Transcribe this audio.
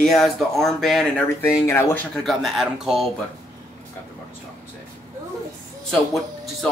He has the armband and everything, and I wish I could have gotten the Adam Cole, but I got the Roderick Strong instead. So what? Just